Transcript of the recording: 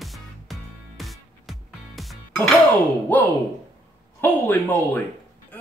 Oh, whoa! Holy moly!